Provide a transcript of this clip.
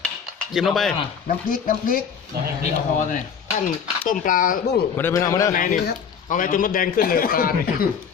จิ้มลงไป น้ำพริกน้ำพริก นี่ก็พอเลย ท่านต้มปลา บุ้ง มาเด้อพี่น้องมาเด้อ ไหนนี่เอาไว้จนมดแดงขึ้นเลยปลาเนี่ย